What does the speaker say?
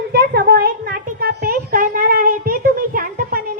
तुमच्या समोर एक नाटिका पेश करणार आहे, ते तुम्ही शांतपणे.